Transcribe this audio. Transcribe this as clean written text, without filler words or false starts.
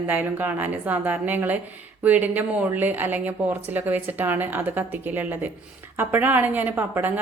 എന്തായാലും കാണാൻ. സാധാരണ ഞങ്ങൾ വീടിന്റെ മുകളിൽ അല്ലെങ്കിൽ പോർച്ചിലൊക്കെ വെച്ചിട്ടാണ് അത് കത്തിക്കലുള്ളത്. അപ്പോഴാണ് ഞാൻ പപ്പടം.